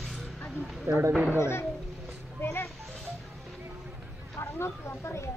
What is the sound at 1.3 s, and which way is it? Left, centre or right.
Speech, left.